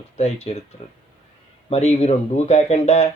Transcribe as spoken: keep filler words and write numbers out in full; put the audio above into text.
చెప్తాయి చరిత్రలు. మరి ఇవి రెండూ కాకుండా.